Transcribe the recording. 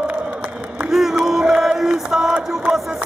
E no meio estádio você.